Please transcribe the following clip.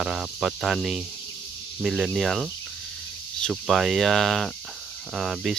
Para petani milenial supaya bisa.